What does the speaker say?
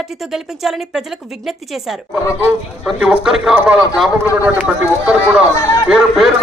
గెలిపించాలని ప్రజలకు విజ్ఞప్తి చేశారు. ప్రతి ఒక్కరి గ్రామంలో ఉన్నటువంటి ప్రతి ఒక్కరు కూడా పేరు పేరు.